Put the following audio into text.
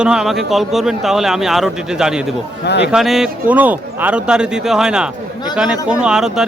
হয় আমাকে কল করবেন, তাহলে আমি আরও ডিটেল জানিয়ে দেবো। এখানে কোনো আড়তদারি দিতে হয় না, এখানে কোনো আড়তদারি।